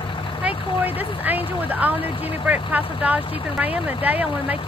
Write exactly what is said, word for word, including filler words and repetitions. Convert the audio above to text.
Hey Corey, this is Angel with the all-new Jimmy Brett Chrysler Dodge Jeep and Ram, and today I want to make